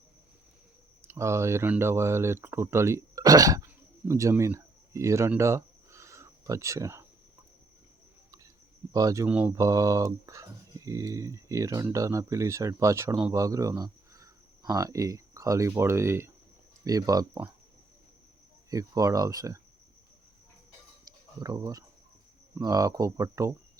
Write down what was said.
આ એરંડા વાયેલી ટોટલી જમીન એરંડા. પછી બાજુમાં ભાગ એ એરંડાના પેલી સાઈડ પાછળનો ભાગ રહ્યો ને, હા, એ ખાલી પડ્યો, એ ભાગ પણ એક પાડ આવશે, બરોબર. આ આખો પટ્ટો.